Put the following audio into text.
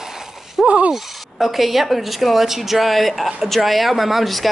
Whoa! Okay, yep, I'm just gonna let you dry out. My mom just got